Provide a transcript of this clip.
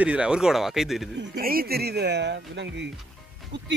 தெரியுதுல, ஒரு கோடவா கை தெரியுது, கை தெரியுது விலங்கு குத்தி.